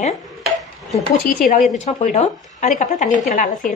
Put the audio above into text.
இந்த பூச்சி ஈச்சி ஏதாவது இருந்துச்சுன்னா போயிடும். அதுக்கப்புறம் தண்ணி ஊற்றி நல்லா அலசி.